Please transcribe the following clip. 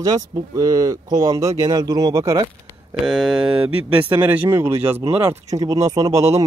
Alacağız. Bu kovanda genel duruma bakarak bir besleme rejimi uygulayacağız bunlar artık. Çünkü bundan sonra bal.